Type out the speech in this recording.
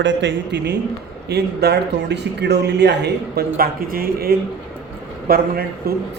आठवड्यातही तिने एक दाढ थोडीशी किडवलेली आहे, पण बाकीची एक परमनंट टूथ.